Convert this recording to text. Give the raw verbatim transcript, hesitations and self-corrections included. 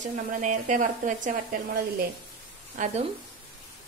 നമ്മൾ നേരത്തെ വറുത്ത് വെച്ച വറ്റൽമുളകില്ലേ, അതും.